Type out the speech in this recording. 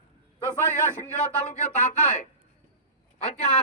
तसा या शिंदखेडा तालुक्यात आका आहे आणि त्या.